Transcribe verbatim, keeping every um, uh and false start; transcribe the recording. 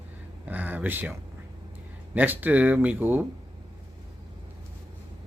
ఆ, విషయం. నెక్స్ట్ మీకు.